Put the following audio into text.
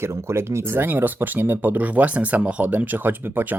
kierunku Legnicy. Zanim rozpoczniemy podróż własnym samochodem, czy choćby pociągiem,